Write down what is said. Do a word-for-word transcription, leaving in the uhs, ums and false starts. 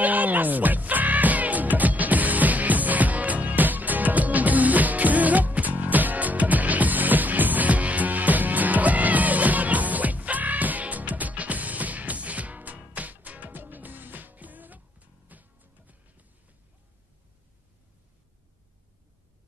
You're my sweet thing.